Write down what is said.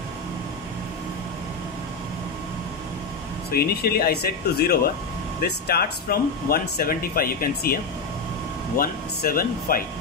So initially I set to 0. This starts from 175. You can see 175.